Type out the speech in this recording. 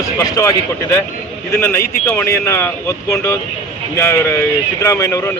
ಸ್ಪಷ್ಟವಾಗಿ ಕೊಟ್ಟಿದೆ. ಇದನ್ನ ನೈತಿಕ ಹೊಣೆಯನ್ನ ಹೊತ್ಕೊಂಡು ಸಿದ್ದರಾಮಯ್ಯನವರು.